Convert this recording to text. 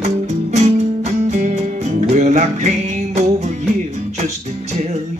Well, I came over here just to tell